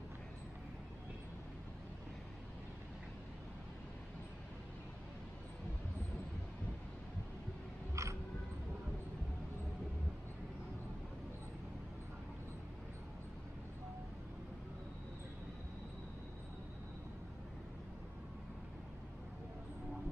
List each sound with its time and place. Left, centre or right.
7.9 s music: right